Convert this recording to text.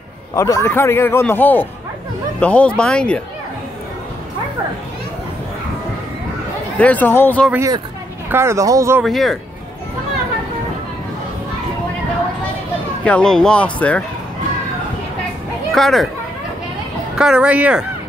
Oh, Carter, you got to go in the hole. The hole's behind you. There's the holes over here. Carter, the hole's over here. Come on, Harper. You want to go and let it look? Got a little lost there. Carter. Carter, right here.